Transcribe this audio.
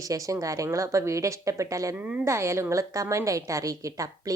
വിശേഷം കാര്യങ്ങളും. അപ്പോൾ വീഡിയോ ഇഷ്ടപ്പെട്ടാൽ എന്തായാലും നിങ്ങൾ കമൻ്റായിട്ട് അറിയിക്കട്ടോ.